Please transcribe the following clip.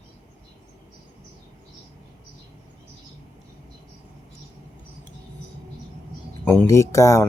องค์ที่เก้า